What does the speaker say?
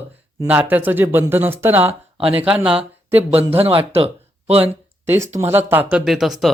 नात्याचं जे बंधन असतं ना, अनेकांना ते बंधन वाटतं, पण तेच तुम्हाला ताकद देत असतं.